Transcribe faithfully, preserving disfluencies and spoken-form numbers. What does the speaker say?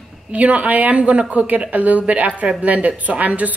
You know, I am gonna cook it a little bit after I blend it, so I'm just